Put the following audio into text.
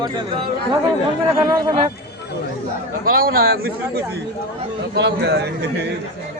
কলাবো না, মিস্ত্রি কইছি। কলাবো।